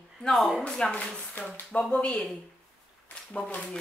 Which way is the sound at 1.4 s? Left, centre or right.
Left.